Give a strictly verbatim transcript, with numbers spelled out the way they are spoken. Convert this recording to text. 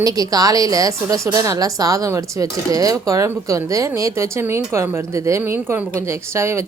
இன்றைக்கி காலையில் சுட சுட நல்லா சாதம் வடித்து வச்சுட்டு குழம்புக்கு வந்து நேற்று வச்ச மீன் குழம்பு இருந்தது. மீன் குழம்பு கொஞ்சம் எக்ஸ்ட்ராவே வச்சு.